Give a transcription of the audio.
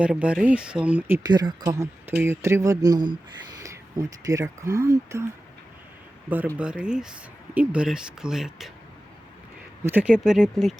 Барбарисом і піракантою. Три в одному. От піраканта, барбарис і бересклет. Отаке переплеття.